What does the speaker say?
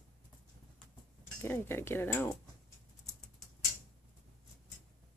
Yeah, you gotta get it out.